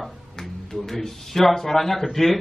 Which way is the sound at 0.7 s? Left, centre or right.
Centre.